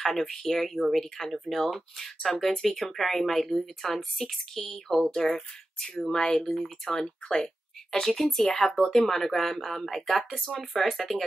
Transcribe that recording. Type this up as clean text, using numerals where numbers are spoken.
Kind of here, you already kind of know. So I'm going to be comparing my Louis Vuitton 6 key holder to my Louis Vuitton Clé. As you can see, I have both in monogram. I got this one first. I think I